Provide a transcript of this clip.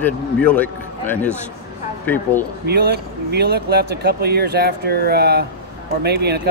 Did Mulick and his people? Mulick left a couple years after, or maybe in a couple.